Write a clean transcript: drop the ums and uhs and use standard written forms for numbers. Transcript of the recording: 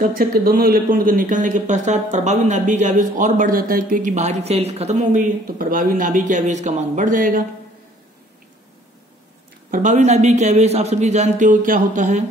कक्षक के दोनों इलेक्ट्रॉन के निकलने के पश्चात प्रभावी नाभिक आवेश और बढ़ जाता है, क्योंकि बाहरी सेल खत्म हो गई है, तो प्रभावी नाभिक आवेश का मान बढ़ जाएगा। प्रभावी नाभिक आवेश आप सभी जानते हो क्या होता है।